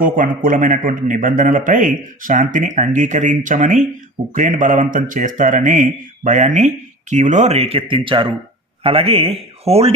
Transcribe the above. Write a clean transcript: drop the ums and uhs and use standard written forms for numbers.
అనుకూలమైనటువంటి నిబంధనలపై శాంతిని అంగీకరించమని ఉక్రెయిన్ బలవంతం చేస్తారనే భయాన్ని కీవ్లో రేకెత్తించారు. అలాగే హోల్డ్.